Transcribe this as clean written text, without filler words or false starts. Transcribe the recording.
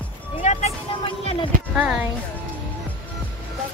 Ingatan niyo naman yan. Hi.